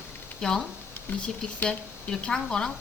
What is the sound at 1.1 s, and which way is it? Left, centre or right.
Speech, left.